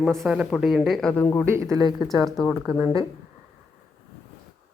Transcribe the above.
മസാലപ്പൊടിയുണ്ട്, അതും കൂടി ഇതിലേക്ക് ചേർത്ത് കൊടുക്കുന്നുണ്ട്.